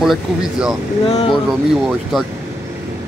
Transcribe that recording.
Po lekku widzã. Ja. Bożŏ miłość, tak.